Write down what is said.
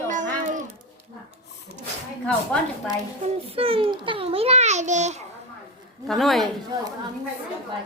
ເຂົ້າก่อนจะไป มันสั้นตั้งไม่ได้เด้ ตาน้อย